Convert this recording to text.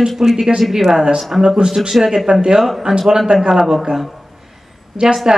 Polítiques i privades amb la construcció d'aquest panteó ens volen tancar la boca. Ja està.